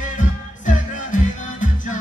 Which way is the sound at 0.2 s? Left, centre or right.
Left.